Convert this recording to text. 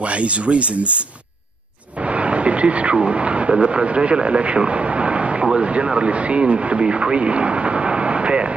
Were his reasons. It is true that the presidential election was generally seen to be free, fair.